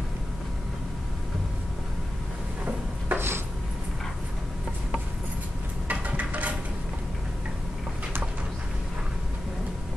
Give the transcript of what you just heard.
(no speech)